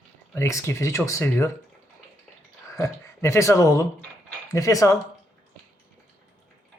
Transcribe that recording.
Alex kefiri çok seviyor. Nefes al oğlum. Nefes al.